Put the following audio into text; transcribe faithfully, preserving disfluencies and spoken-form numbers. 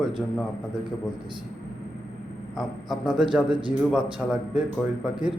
এর জন্য আপনাদেরকে বলতেছি। আপনাদের যাদের জিরো বাচ্চা লাগবে কোয়েল পাখির।